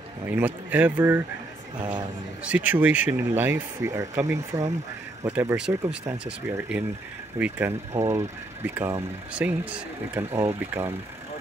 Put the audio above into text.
In whatever situation in life we are coming from, whatever circumstances we are in, we can all become saints, we can all become